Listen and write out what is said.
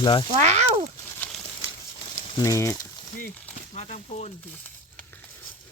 เลย ว้าว นี่ พี่ มาทางโพนพี่